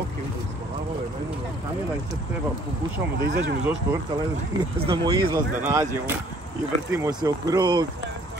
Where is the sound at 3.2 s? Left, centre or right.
Right.